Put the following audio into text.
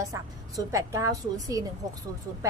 ศัพท์ 0890416008